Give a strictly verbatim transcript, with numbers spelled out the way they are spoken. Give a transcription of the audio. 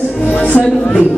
Seven three.